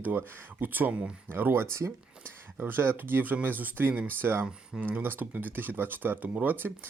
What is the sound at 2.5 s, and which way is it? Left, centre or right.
Speech, right.